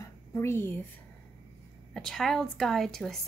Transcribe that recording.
Breathe. A Child's Guide to